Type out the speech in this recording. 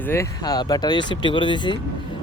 যে battery safety করে দিছি।